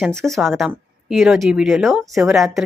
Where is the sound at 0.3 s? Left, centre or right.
Centre.